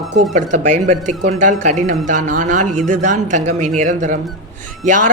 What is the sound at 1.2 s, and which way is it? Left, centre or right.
Speech, right.